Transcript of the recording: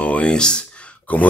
Es, como